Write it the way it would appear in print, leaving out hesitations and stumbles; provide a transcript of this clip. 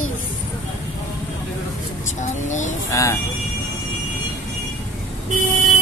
40। হ্যাঁ।